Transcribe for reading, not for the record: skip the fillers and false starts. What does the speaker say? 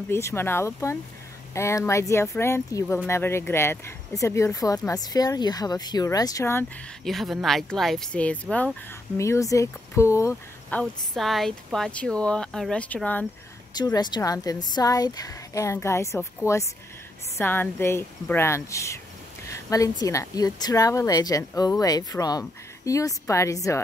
Beach Manalapan, and my dear friend, you will never regret. It's a beautiful atmosphere. You have a few restaurants, you have a nightlife there as well, music, pool, outside, patio, a restaurant, two restaurants inside, and guys, of course, Sunday brunch. Valentina, your travel agent all the way from U Spa Resort.